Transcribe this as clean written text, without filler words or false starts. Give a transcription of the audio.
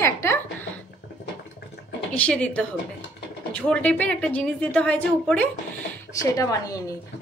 একটা ইসে দিতে হবে, ঝোল টাইপের একটা জিনিস দিতে হয় যে উপরে, সেটা বানিয়ে নিই।